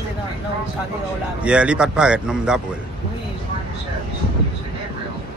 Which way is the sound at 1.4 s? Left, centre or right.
Centre.